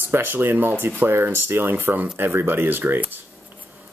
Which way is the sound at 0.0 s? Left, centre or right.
Right.